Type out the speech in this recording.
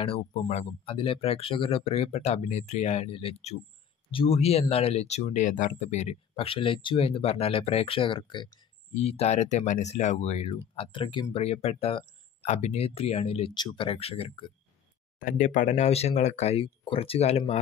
ഉപ്പും മുളകും. അതിലെ പ്രേക്ഷകരുടെ പ്രിയപ്പെട്ട അഭിനേത്രിയാണ് ലച്ചു. ജൂഹി എന്നാണ് ലച്ചുവിന്റെ യഥാർത്ഥ പേര്. പക്ഷെ ലച്ചു എന്ന് പറഞ്ഞാലേ പ്രേക്ഷകർക്ക് ഈ താരത്തെ മനസ്സിലാവുകയുള്ളൂ. അത്രയ്ക്കും പ്രിയപ്പെട്ട അഭിനേത്രിയാണ് ലച്ചു പ്രേക്ഷകർക്ക്. തന്റെ പഠനാവശ്യങ്ങൾക്കായി കുറച്ചു കാലം.